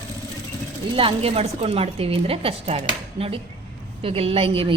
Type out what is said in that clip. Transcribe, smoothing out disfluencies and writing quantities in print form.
ಇಲ್ಲ ಹಂಗೆ ಮಡಿಸ್ಕೊಂಡು ಮಾಡ್ತೀವಿ ಅಂದರೆ ಕಷ್ಟ ಆಗುತ್ತೆ. ನೋಡಿ, ಇವಾಗೆಲ್ಲ ಹಿಂಗೆ.